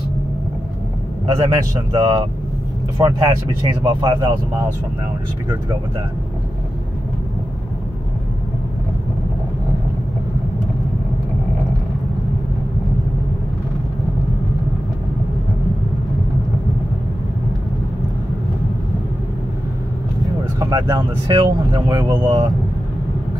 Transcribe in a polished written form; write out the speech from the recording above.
As I mentioned, the front pad should be changed about 5,000 miles from now, and you should be good to go with that. We'll just come back down this hill, and then we will